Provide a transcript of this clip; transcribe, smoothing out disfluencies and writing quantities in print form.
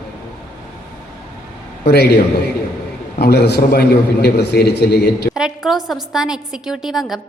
ഒരു ഐഡിയ ഉണ്ടോ? നമ്മൾ reserve bank of India പ്രസിദ്ധീകരിച്ചതിൽ ഏറ്റവും റെഡ് ക്രോസ് സംസ്ഥാന എക്സിക്യൂട്ടീവ് അംഗം.